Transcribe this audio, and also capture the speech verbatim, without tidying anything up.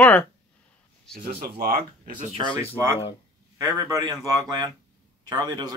Is this a vlog? Is this Charlie's vlog? Vlog? Hey everybody in Vlogland. Charlie does a